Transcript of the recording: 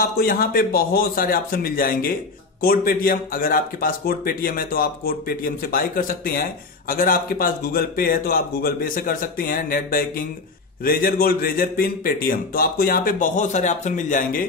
आपको यहाँ पे बहुत सारे ऑप्शन मिल जाएंगे। कोड पेटीएम, अगर आपके पास कोड पेटीएम है तो आप कोड पेटीएम से बाई कर सकते हैं। अगर आपके पास गूगल पे है तो आप गूगल पे से कर सकते हैं। Net banking, Razor Gold, Razor pin, Paytm, तो आपको यहाँ पे बहुत सारे ऑप्शन मिल जाएंगे।